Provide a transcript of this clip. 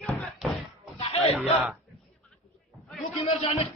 هيا. دوكي نرجع نخدم.